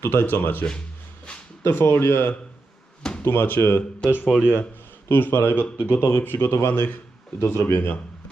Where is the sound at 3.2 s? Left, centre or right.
Left.